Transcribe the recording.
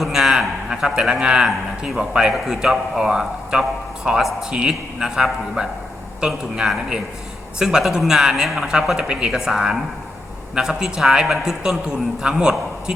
ทุนงานนะครับแต่ละงานอย่างที่บอกไปก็คือ job or job cost sheet นะครับหรือบัตรต้นทุนงานนั่นเอง ซึ่งบัตรต้นทุนงานเนี้ยนะครับก็จะเป็นเอกสาร นะครับที่ใช้บันทึกต้นทุนทั้งหมดที่